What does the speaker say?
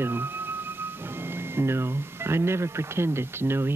No, I never pretended to know.